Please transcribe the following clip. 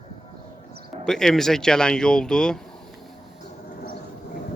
Bu evimizə gələn yoldur.